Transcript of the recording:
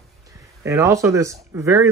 And also this very